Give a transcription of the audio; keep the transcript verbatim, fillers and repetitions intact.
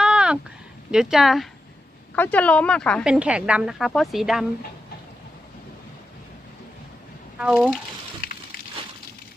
าก เดี๋ยวจะ เขาจะล้มอะค่ะ เป็นแขกดำนะคะ เพราะสีดำ เอา